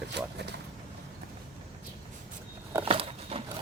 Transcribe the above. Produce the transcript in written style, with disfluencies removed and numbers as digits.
될 것 같아요.